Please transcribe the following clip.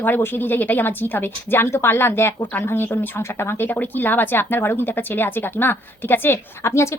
ঘরে বসিয়ে দিয়ে যাই, এটাই আমার জিত হবে যে আমি তো পারলাম, দেখ ওর কান ভাঙিয়ে তোর সংসারটা ভাঙতে, এটা করে কি লাভ আছে? আপনার ঘরেও কিন্তু একটা ছেলে আছে কাকিমা, ঠিক আছে? আপনি আজকে।